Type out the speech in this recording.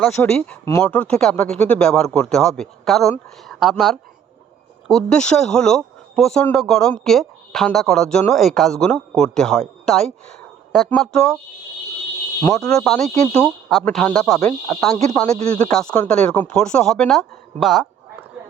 সরাসরি মোটর থেকে আপনাকে কিন্তু ব্যবহার করতে হবে, কারণ আপনার উদ্দেশ্যই হলো প্রচণ্ড গরমকে ঠান্ডা করার জন্য এই কাজগুলো করতে হয়। তাই একমাত্র মোটরের পানি কিন্তু আপনি ঠান্ডা পাবেন, আর টাঙ্কির পানি দিয়ে যদি কাজ করেন তাহলে এরকম ফোর্সও হবে না বা।